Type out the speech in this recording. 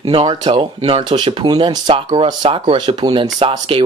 Naruto, Naruto Shippuden, Sakura, Sakura Shippuden, Sasuke,